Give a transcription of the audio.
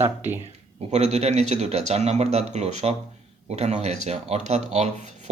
4টি। উপরে দুইটা, নিচে দুটা, 4 নাম্বার দাঁতগুলো সব উঠানো হয়েছে, অর্থাৎ অল।